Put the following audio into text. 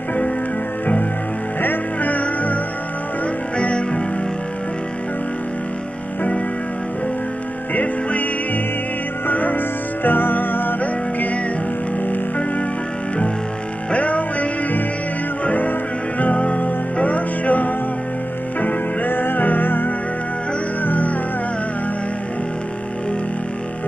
And now and then, if we must start again, well, we will know for sure that I.